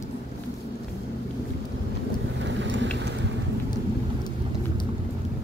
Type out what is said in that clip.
(no speech)